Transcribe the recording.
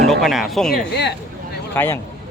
นกขนาดส่งนี่ ขายยัง